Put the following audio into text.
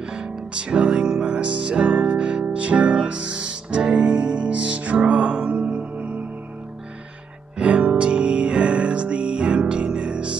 Telling myself just stay strong. Empty as the emptiness.